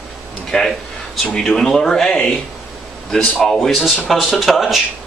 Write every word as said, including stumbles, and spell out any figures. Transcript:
Okay, so when you're doing the letter A, this always is supposed to touch.